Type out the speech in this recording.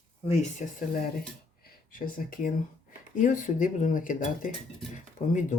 Листя селери ще закину. І ось сюди буду накидати помідори.